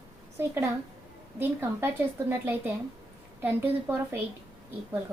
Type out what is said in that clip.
So ఇక్కడ దీన్ని compare చేస్తున్నట్లయితే 10 to the power of 8 ఈక్వల్గా.